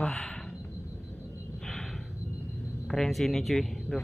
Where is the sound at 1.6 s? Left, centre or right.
Centre.